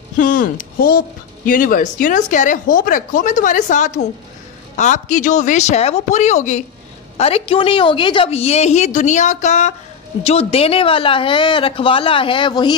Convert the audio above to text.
Hope universe, universe कह रहे hope रखो, मैं तुम्हारे साथ हूँ, आपकी जो विश है वो पूरी होगी। अरे क्यों नहीं होगी, जब ये ही दुनिया का जो देने वाला है, रखवाला है, वही।